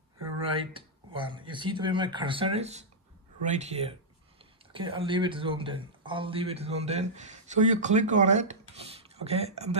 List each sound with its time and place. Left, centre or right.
0.4 s speech: centre